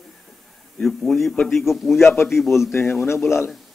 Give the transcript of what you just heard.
जो पूंजीपति को पूंजापति बोलते हैं उन्हें बुला लें।